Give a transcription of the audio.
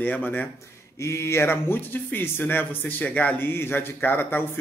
Cinema, né? E era muito difícil, né? Você chegar ali, já de cara tá o filme.